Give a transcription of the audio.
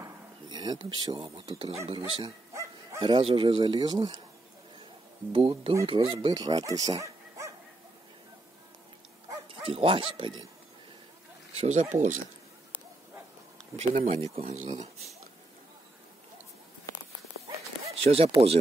Я до всьому тут розберуся. Раз уже залізла, буду розбиратися. Господи, що за поза? Вже нема нікого ззаду. Що за пози?